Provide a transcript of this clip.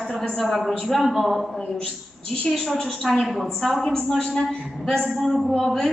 Trochę załagodziłam, bo już dzisiejsze oczyszczanie było całkiem znośne, bez bólu głowy.